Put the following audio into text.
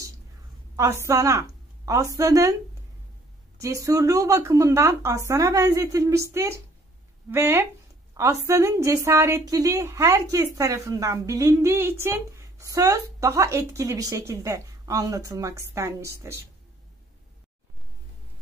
Aslana, aslanın cesurluğu bakımından aslana benzetilmiştir ve aslanın cesaretliliği herkes tarafından bilindiği için söz daha etkili bir şekilde anlatılmak istenmiştir.